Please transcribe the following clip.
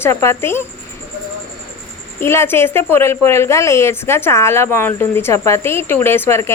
చపాతీ. ఇలా చేస్తే పొరలు పొరలుగా లేయర్స్గా చాలా బాగుంటుంది చపాతీ. 2 డేస్ వరకు.